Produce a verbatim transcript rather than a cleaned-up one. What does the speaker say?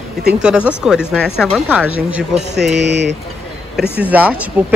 E tem todas as cores, né? Essa é a vantagem de você precisar, tipo,